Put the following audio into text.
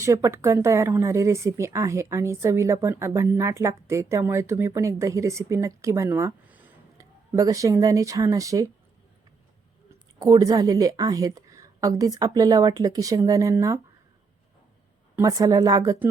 अतिशय पटकन तयार होणारी रेसिपी आहे आणि चवीला पण भन्नाट लागते, त्यामुळे तुम्ही पण एकदा ही रेसिपी नक्की बनवा. बघा, शेंगदाणे छान असे कोट झालेले आहेत. अगदीच आपल्याला वाटलं की शेंगदाण्यांना मसाला लागत.